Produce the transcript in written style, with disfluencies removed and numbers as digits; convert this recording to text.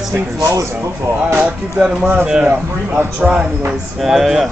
Flawless football. All right, I'll keep that in mind for y'all. I'll try anyways. Yeah.